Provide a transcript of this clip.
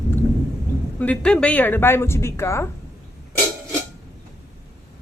ಒಂದಿತ್ತೆ ಬೇಯಾಡು ಬಾಯಿ ಮುಚ್ಚಿ ದಿಕ್ಕ.